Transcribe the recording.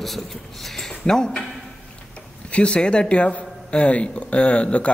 The circuit. Now, if you say that you have the